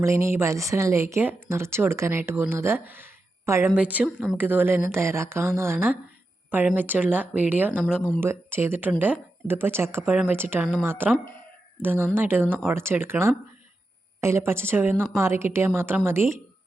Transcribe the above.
നമ്മളിനി ഈ വത്സനിലേക്ക് നിറച്ച് കൊടുക്കാനായിട്ട് പോകുന്നത്. പഴം വെച്ചും നമുക്കിതുപോലെ തന്നെ തയ്യാറാക്കാവുന്നതാണ്. പഴം വെച്ചുള്ള വീഡിയോ നമ്മൾ മുമ്പ് ചെയ്തിട്ടുണ്ട്. ഇതിപ്പോൾ ചക്കപ്പഴം വെച്ചിട്ടാണെന്ന് മാത്രം. ഇത് നന്നായിട്ട് ഇതൊന്ന് ഉടച്ചെടുക്കണം. അതിലെ പച്ച ചുവയൊന്ന് മാറി കിട്ടിയാൽ മാത്രം മതി.